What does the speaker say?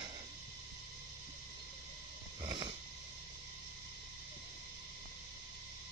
(no speech)